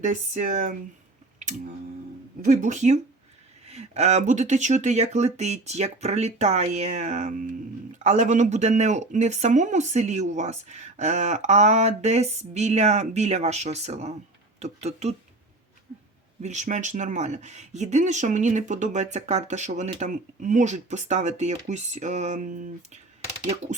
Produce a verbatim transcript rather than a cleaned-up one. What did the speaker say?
Десь е, м, вибухів. Е, Будете чути, як летить, як пролітає, м, але воно буде не, не в самому селі у вас, е, а десь біля, біля вашого села. Тобто тут більш-менш нормально. Єдине, що мені не подобається карта, що вони там можуть поставити якусь ем, як.